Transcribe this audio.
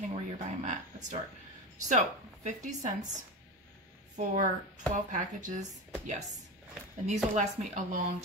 Where you're buying them at the store. So 50 cents for 12 packages, yes. And these will last me a long